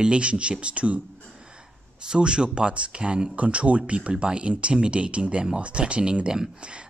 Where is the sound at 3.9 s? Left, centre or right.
Right.